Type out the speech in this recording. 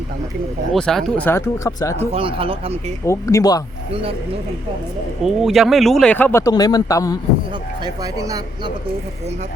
โอ้สาธุสาธุครับสาธุ ของหลังคารถครับเมื่อกี้ โอ้นี่บ่ นู่นนั่นนู่นทางเข้า โอ้ยังไม่รู้เลยครับว่าตรงไหนมันต่ำ ครับสายไฟที่หน้าประตูครับผมครับ